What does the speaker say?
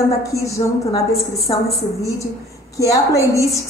Aqui junto na descrição desse vídeo, que é a playlist.